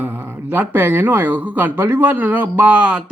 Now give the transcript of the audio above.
ดัดแป๋งหื้อหน้อยก็คือก๋านปริวรรตนะครับ บ่าแ